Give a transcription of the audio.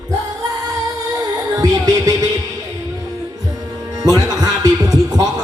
บีบ บีบ บีบ บีบ เมื่อไรบักฮาบีบมาถือของ